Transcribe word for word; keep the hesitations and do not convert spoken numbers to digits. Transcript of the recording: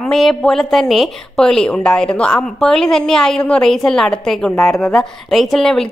അമ്മയെ പോലെ തന്നെ പേളി ഉണ്ടായിരുന്നു. പേളി തന്നെയായിരുന്നു റേച്ചലിന് അടുത്തേക്ക് ഉണ്ടായിരുന്നത്. റേച്ചലിനെ വിളിച്ച്.